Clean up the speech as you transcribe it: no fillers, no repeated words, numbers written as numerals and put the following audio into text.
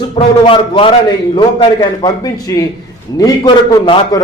ప్రభుల వారి ద్వారానే ఈ లోకానికి ఆయన పంపించి నీ కొరకు నా కొరకు.